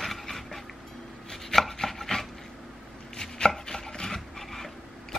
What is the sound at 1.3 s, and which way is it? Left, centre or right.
Chopping, centre.